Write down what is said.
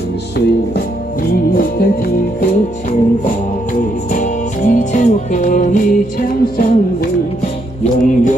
水，一段情歌千百回，几千我和你相相偎，永远。